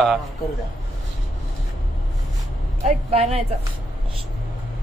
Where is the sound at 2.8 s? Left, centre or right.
Right.